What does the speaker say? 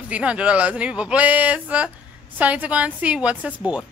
$1,500 in people place. So I need to go and see what sis bought.